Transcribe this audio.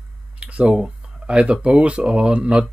So either both or not.